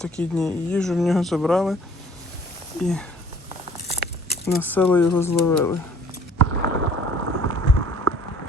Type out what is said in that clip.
Такі дні їжу в нього забрали і на село його зловили.